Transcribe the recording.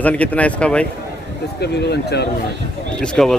वज़न कितना है इसका भाई? इसका भी वजन 4 मन। इसका।